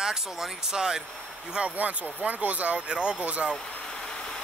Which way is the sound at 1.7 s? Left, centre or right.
Right.